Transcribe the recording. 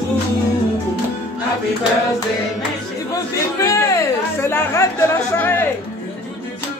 Happy birthday. Il faut filmer, c'est la reine de la soirée.